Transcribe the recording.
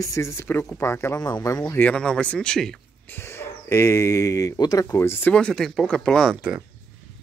Precisa se preocupar que ela não vai morrer, ela não vai sentir. Outra coisa, se você tem pouca planta,